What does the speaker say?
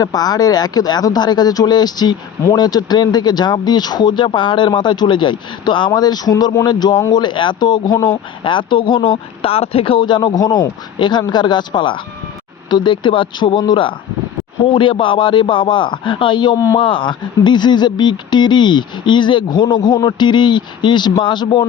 পাহাড়ের এত ধারে কাছে চলে এসেছি, মনে হচ্ছে ট্রেন থেকে ঝাঁপ দিয়ে সোজা পাহাড়ের মাথায় চলে যাই। তো আমাদের সুন্দরবনের জঙ্গল এত ঘন, এত ঘন, তার থেকেও যেন ঘন এখানকার গাছপালা। তো দেখতে পাচ্ছ বন্ধুরা। ও রে বাবা রে বাবা, আইয়ম্মা, this is a big tree, is a ঘন ঘন ট্রি, ইস বাঁশবন।